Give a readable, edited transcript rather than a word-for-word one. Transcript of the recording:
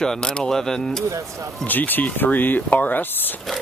911 GT3 RS.